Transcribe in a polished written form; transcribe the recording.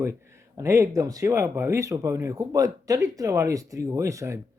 હોય અને એકદમ સેવાભાવી સ્વભાવની હોય, ખૂબ જ ચરિત્રવાળી સ્ત્રી હોય સાહેબ.